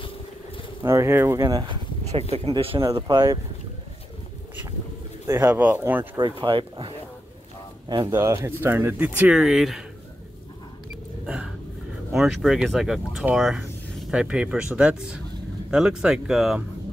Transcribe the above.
Over here, we're gonna check the condition of the pipe. They have an orange brick pipe, and it's starting to deteriorate. Orange brick is like a tar type paper, so that looks like.